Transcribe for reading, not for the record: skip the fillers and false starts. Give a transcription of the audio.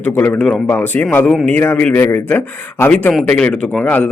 எடுத்துக்கொள்ள வேண்டியது ரொம்ப அவசியம். அதுவும் நீராவியில் வேக வைத்த அவித்த முட்டைகள் எடுத்துக்கோங்க. அதுதான்.